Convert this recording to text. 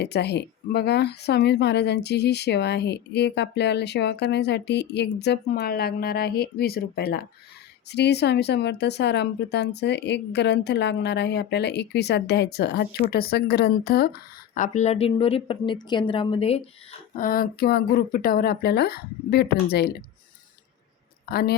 आहे. बघा, स्वामी महाराजांची ही सेवा आहे. एक आपल्याला सेवा करण्यासाठी एक जपमाळ लागणार आहे 20 रुपयाला. श्री स्वामी समर्थ सारामृतांचं एक ग्रंथ लागणार आहे आपल्याला 21 अध्यायाचं. हा छोटासा ग्रंथ आपल्याला दिंडोरी प्रणित केंद्रामध्ये किंवा गुरुपीठावर आपल्याला भेटून जाईल. आणि.